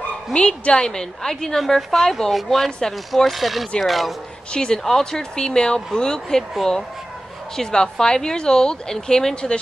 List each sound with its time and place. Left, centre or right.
0.3 s a woman's voice: left; by 4.1 s centre
4.5 s a woman's voice: left
4.8 s a woman's voice: centre
5.4 s a woman's voice: centre
7.5 s a woman's voice: centre